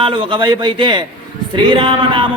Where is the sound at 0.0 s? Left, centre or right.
Centre.